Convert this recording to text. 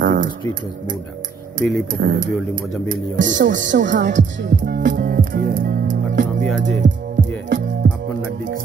Street West Buddha. Pili ipo kwenye building moja mbili yo. So, so hard to kill. Yeah, watu naambia aje? Yeah, hapa na Dix.